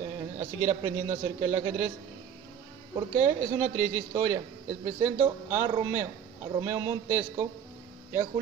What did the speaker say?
A seguir aprendiendo acerca del ajedrez. Porque es una triste historia. Les presento a Romeo Montesco y a Julián.